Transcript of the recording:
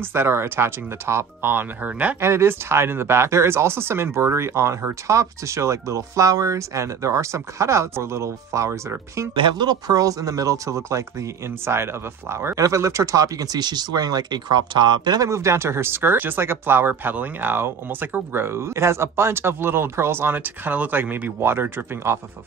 That are attaching the top on her neck, and it is tied in the back. There is also some embroidery on her top to show like little flowers, and there are some cutouts for little flowers that are pink. They have little pearls in the middle to look like the inside of a flower. And if I lift her top, you can see she's wearing like a crop top. Then if I move down to her skirt, just like a flower petaling out, almost like a rose. It has a bunch of little pearls on it to kind of look like maybe water dripping off of a